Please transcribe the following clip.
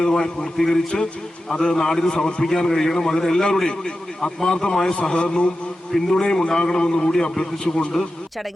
പൂർത്തീകരിച്ച് അത് നാടിന് സമർപ്പിക്കാൻ കഴിയണം. അതിനെല്ലാവരുടെയും ആത്മാർത്ഥമായ സഹകരണവും പിന്തുണയും ഉണ്ടാകണമെന്ന് കൂടി അഭ്യർത്ഥിച്ചുകൊണ്ട്. ചടങ്ങിൽ.